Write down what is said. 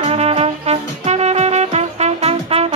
(no speech)